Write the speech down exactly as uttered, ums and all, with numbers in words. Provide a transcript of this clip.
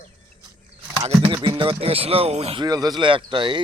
আগের দিনে বৃন্দাবন থেকে এসেছিলো, ওই জুয়েল ধরেছিল একটা এই।